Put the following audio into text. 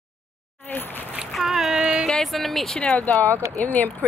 Hi. Hi. Guys, on the meet Chanel dog. Him name